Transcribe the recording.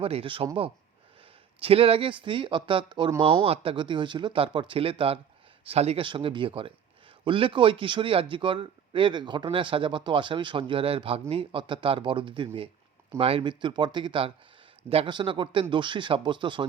পারে? এটা সম্ভব? ছেলের আগে স্ত্রী অর্থাৎ ওর মাও আত্মাঘাতী হয়েছিল, তারপর ছেলে তার শালিকার সঙ্গে বিয়ে করে। উল্লেখ্য, ওই কিশোরী আরজিকরের ঘটনায় সাজাপ্রাপ্ত আসামি সঞ্জয় রায়ের ভাগ্নি, অর্থাৎ তার বড় দিদির মেয়ে। মায়ের মৃত্যুর পর থেকে তার দেখাশোনা করতেন দোষী সাব্যস্ত।